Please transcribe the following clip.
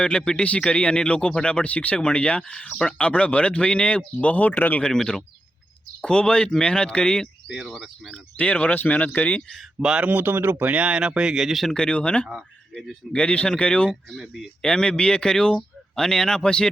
એટલે પીટીસી કરી અને લોકો ફટાફટ શિક્ષક બની ગયા. પણ આપણા ભરતભાઈને બહુ સ્ટ્રગલ કરી મિત્રો, ખૂબ જ મહેનત કરી. 13 વર્ષ મહેનત. 13 વર્ષ મહેનત કરી. 12મું તો મિત્રો ભણ્યા, એના પછી ગ્રેજ્યુએશન કર્યું, હે ને? હા, ગ્રેજ્યુએશન. ગ્રેજ્યુએશન કર્યું. MA BA. MA BA કર્યું અને એના પછી.